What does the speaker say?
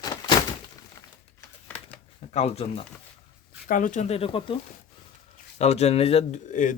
কালচন্দা। কালো চান্দা এটা কত? কালোচন্দা।